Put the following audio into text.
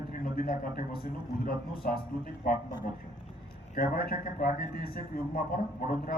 નદીના કાંઠે વસેલું ગુજરાતનું સાંસ્કૃતિક પાટનગર છે. કહેવાય છે કે પ્રાગૈતિહાસિક યુગમાં પણ વડોદરા.